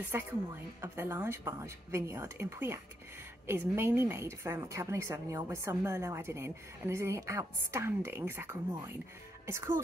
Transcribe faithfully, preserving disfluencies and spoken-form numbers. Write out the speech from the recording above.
The second wine of the Lynch-Bages vineyard in Pauillac is mainly made from Cabernet Sauvignon with some Merlot added in, and is an outstanding second wine. It's called